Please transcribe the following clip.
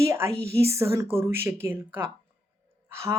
आई ही सहन करू शकेल का? हा.